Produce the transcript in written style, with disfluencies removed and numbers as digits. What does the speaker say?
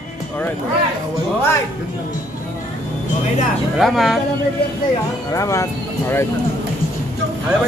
Alright. Alright. Okay na. Salamat. Salamat. Alright.